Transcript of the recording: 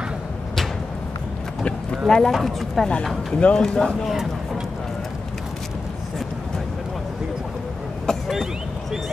Là, là, tout de suite, pas là, là. Non, non, non.